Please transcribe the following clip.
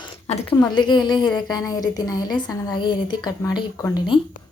ಅದಕ್ಕೆ ಮೊದಲಿಗೆ ಇಲ್ಲಿ ಹೀರೆಕಾಯಿನ ಈ ರೀತಿ ಇಲ್ಲಿ ಸಣ್ಣದಾಗಿ ಈ ರೀತಿ ಕಟ್ ಮಾಡಿ ಇಟ್ಕೊಂಡಿನಿ.